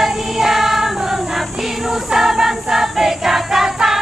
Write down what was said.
Setia mengabdi nusa bangsa PKK.